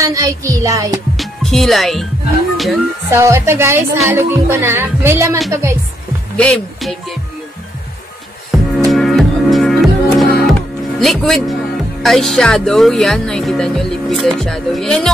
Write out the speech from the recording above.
Ay kilay. Kilay. Yan. So, ito guys, aalugin ko na. May laman to guys. Game. Game, game, game. Liquid eyeshadow. Yan, nakikita nyo, liquid eyeshadow. Yan yung